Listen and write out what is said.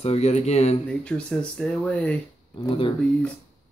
So yet again, nature says stay away. Another Bumblebees.